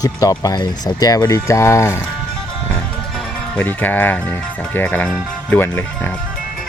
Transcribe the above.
คลิปต่อไปสาวแจ้สวัสดีจ้า สวัสดีค่ะเนี่ยสาวแจ้กำลังด่วนเลยนะครับ